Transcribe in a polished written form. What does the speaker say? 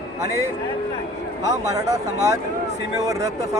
आणि हा मराठा समाज सीमेवर रक्त.